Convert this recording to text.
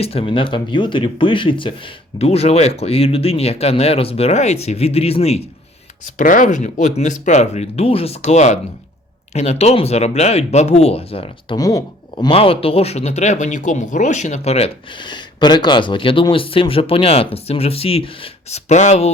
На комп'ютері пишеться дуже легко. І людині, яка не розбирається, відрізнить справжню от несправжню дуже складно. І на тому заробляють бабло зараз. Тому мало того, що не треба нікому гроші наперед переказувати. Я думаю, з цим вже понятно, з цим вже всі справу.